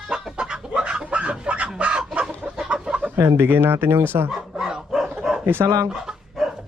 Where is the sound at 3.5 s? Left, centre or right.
Right.